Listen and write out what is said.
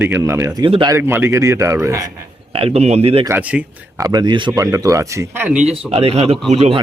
মালিকের নামে আছে, কিন্তু ডাইরেক্ট মালিকেরই এটা রয়েছে। হ্যাঁ। একদম মন্দিরের কাছেই। আপনার নিজস্ব পান্ডা তো আছেই। হ্যাঁ, নিজস্ব। আর এখানে তো পুজো।